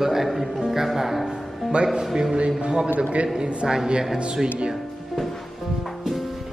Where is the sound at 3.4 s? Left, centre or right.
Right.